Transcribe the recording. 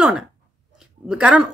না, কারণ।